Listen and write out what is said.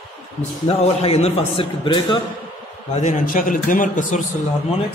لا، أول حاجة نرفع ال circuit breaker، بعدين هنشغل ال dimmer ك source ال harmonics.